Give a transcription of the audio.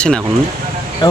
এখন উনি?